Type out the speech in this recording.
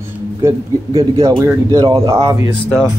Good to go. We already did all the obvious stuff.